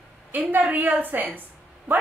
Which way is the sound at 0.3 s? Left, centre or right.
Right.